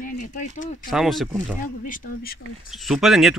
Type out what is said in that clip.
Не, той Само секунда. Я го виж, той виж колко. Супер, ние.